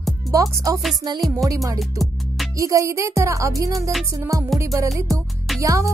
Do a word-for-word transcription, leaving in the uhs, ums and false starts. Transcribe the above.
Box ಆಫೀಸ್ನಲ್ಲಿ ಮೋಡಿ ಮಾಡಿತ್ತು. ಈಗ ಇದೇ ತರ ಅಭಿನಂದನ್ ಸಿನಿಮಾ ಮೂಡಿ ಬರಲಿದ್ದು, ಯಾವ.